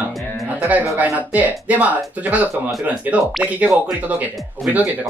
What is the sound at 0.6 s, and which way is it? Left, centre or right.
Speech, centre.